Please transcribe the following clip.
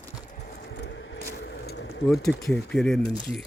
어떻게 변했는지.